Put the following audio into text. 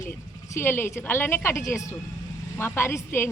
లేదు, చేయలేరు, అలానే కట్ చేస్తారు. మా పరిస్థితి.